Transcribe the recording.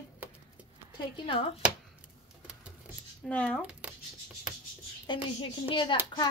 Taking off now, and you can hear that crack.